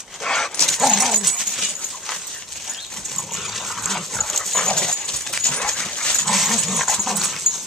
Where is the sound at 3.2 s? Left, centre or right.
Centre.